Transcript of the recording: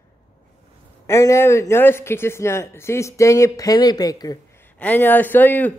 And I notice Kitchen's not. She's Daniel Pennybaker. And I'll show you.